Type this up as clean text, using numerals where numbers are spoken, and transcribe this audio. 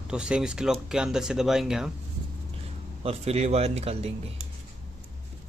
तो सेम इसके लॉक के अंदर से दबाएंगे हम और फिर ये वायर निकाल देंगे।